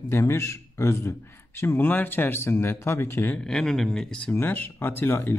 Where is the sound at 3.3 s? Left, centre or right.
Centre.